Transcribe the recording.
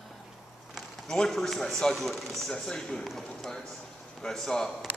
The only person I saw do it, I saw you do it a couple times, but I saw.